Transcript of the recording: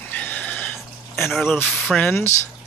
And our little friends.